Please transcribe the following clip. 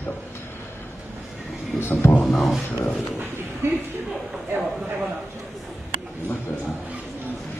Da sam polo naočare. Evo naočare. Imate, ne?